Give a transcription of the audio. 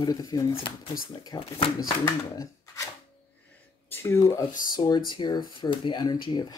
What are the feelings of the person that Capricorn is dealing with? Two of Swords here for the energy of